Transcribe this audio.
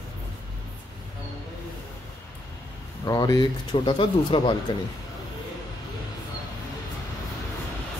और एक छोटा सा दूसरा बालकनी।